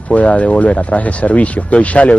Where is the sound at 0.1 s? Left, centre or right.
Left.